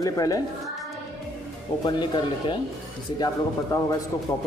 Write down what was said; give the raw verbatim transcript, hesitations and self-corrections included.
पहले ओपनली कर लेते हैं, जैसे कि आप लोगों को पता होगा इसको प्रॉपर।